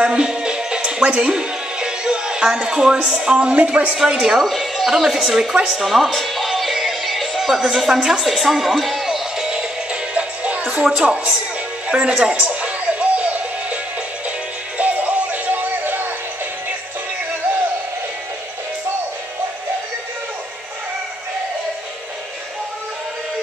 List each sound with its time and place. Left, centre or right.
0.0 s music: centre
3.9 s speech: centre
4.4 s speech: centre
5.8 s music: centre
7.7 s speech: centre
10.1 s music: right
10.7 s speech: centre
11.9 s music: right
14.8 s music: right